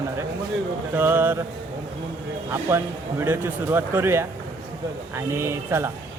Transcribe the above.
आहे. तर आपण व्हिडिओची सुरुवात करूया आणि चला.